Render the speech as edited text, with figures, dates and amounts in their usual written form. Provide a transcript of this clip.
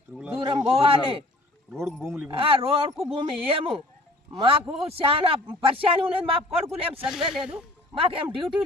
దూరం పోవాలి. రోడ్డుకు భూములు. ఆ రోడ్కు భూమి ఏము మాకు చాలా పరిశాని ఉన్నది. మా కొడుకులు ఏం చదివేలేదు, మాకేం డ్యూటీ.